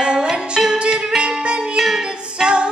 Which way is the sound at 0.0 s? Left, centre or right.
Right.